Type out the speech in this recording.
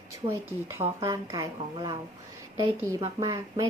ช่วยดีท็อกร่างกายของเราได้ดีมากๆไม่